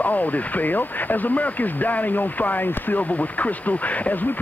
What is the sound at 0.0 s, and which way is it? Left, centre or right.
Speech, left.